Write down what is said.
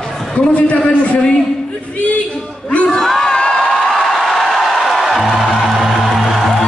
Comment tu t'appelles, mon chéri? Ludwig. Ludwig.